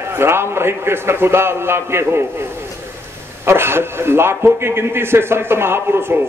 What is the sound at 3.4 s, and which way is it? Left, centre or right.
Speech, right.